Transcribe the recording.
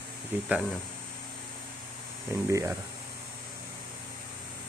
Kita nyo. NBR.